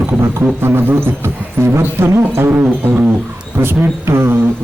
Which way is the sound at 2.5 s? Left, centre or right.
Right.